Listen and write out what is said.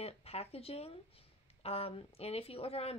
Packaging. And if you order on